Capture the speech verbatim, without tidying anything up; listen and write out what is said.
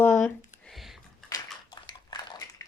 Revoir.